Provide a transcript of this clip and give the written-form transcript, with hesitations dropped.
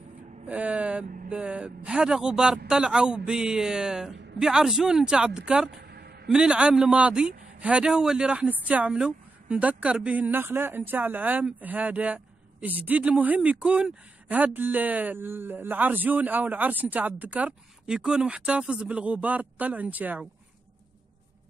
بهذا غبار الطلع أو بعرجون نتاع الذكر من العام الماضي. هذا هو اللي راح نستعمله نذكر به النخلة نتاع العام هذا جديد. المهم يكون هذا العرجون أو العرش نتاع الذكر يكون محتفظ بالغبار الطلع نتاعو.